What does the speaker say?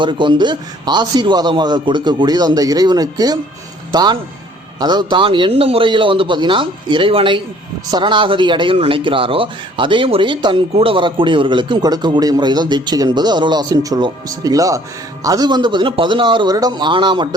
அவருக்கு வந்து ஆசீர்வாதமாக கொடுக்கக்கூடியது. அந்த இறைவனுக்கு தான், அதாவது தான் என்ன முறையில் வந்து பார்த்திங்கன்னா இறைவனை சரணாகதி அடையணும்னு நினைக்கிறாரோ அதே முறையை தன் கூட வரக்கூடியவர்களுக்கும் கொடுக்கக்கூடிய முறை தான் தீட்சை என்பது அருளாசின்னு சொல்லுவோம். சரிங்களா? அது வந்து பார்த்திங்கன்னா 16 வருடம் ஆனால் மட்டும்.